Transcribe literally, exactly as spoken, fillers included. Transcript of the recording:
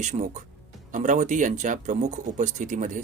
देशमुख, अमरावती यांच्या प्रमुख उपस्थितीमध्ये.